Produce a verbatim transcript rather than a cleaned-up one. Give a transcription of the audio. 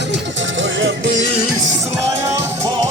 То є бистрая.